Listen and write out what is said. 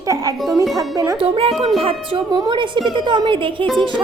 একদমই থাকবে না। তোমরা এখন ভাবছো মোমো রেসিপিতে তো আমি দেখেছি।